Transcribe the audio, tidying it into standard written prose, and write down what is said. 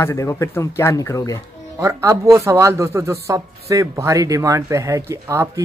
से देखो फिर तुम क्या निकलोगे। और अब वो सवाल दोस्तों जो सबसे भारी डिमांड पे है कि आपकी।